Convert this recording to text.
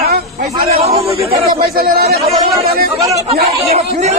पैसा ले रहा।